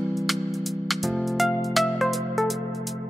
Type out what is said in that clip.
(no speech)